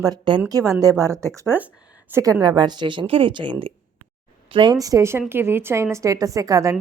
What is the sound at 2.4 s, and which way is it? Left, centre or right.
Speech, right.